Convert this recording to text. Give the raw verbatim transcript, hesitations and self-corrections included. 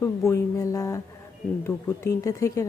তো বইমেলা দুপুর তিনটে থেকে।